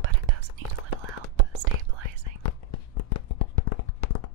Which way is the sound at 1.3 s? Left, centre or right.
Right.